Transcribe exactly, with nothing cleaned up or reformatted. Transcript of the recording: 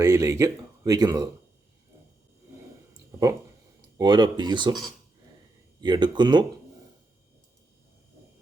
ട്രേയിലേക്ക് വയ്ക്കുന്നത്. അപ്പം ഓരോ പീസും എടുക്കുന്നു.